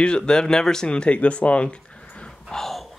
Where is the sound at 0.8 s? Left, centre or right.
Left.